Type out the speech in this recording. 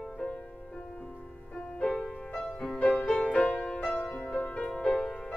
(no speech)